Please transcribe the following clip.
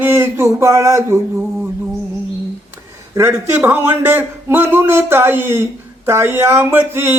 जू बाळा जू जू जू. रडती भावंडे म्हणून ताई ताई आमची.